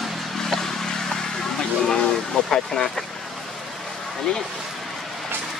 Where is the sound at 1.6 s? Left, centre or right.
Left.